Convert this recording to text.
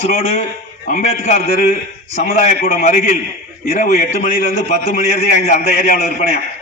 Road Ambedkar தெரு சமுதாய கூடம் அருகில் இரவு 8 மணியிலிருந்து 10 மணி வரைக்கும் அந்த ஏரியாவில் விற்பனையா.